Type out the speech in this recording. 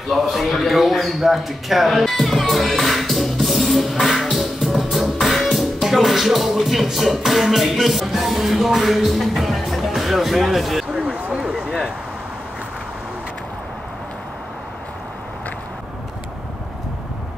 Los Angeles. Going back to Cali. You gotta manage it. Yeah.